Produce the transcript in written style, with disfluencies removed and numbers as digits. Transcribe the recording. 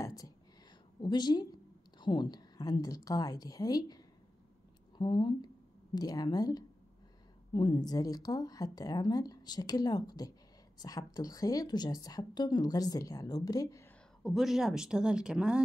3، وبجي هون عند القاعدة هي هون بدي أعمل منزلقة حتى أعمل شكل عقدة. سحبت الخيط ورجعت سحبته من الغرزة اللي على الأبرة، وبرجع بشتغل كمان.